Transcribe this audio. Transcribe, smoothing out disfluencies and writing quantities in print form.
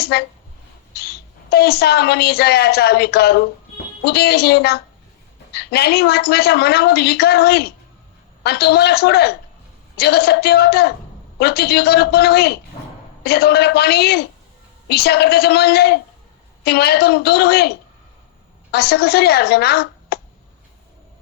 नाही. तैसा मनी जयाचा विकारू उदय ना. ज्ञानी महात्म्याच्या मनामध्ये विकार होईल आणि तो मला सोडल, जगत सत्य वाटल, वृत्तीत विकार उत्पन्न होईल, त्याच्या तोंडाला पाणी येईल, विषाकडे त्याचं मन जाईल, ते मायातून दूर होईल. असं कसं रे अर्जुना?